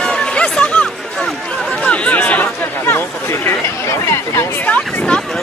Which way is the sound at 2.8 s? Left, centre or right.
Left.